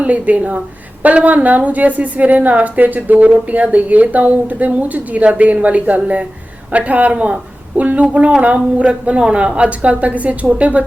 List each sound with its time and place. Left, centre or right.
0.0 s a woman's voice: right